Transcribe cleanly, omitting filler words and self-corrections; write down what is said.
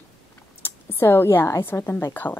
So yeah, I sort them by color.